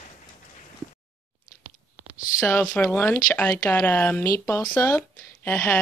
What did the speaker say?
So for lunch, I got a meatball sub. It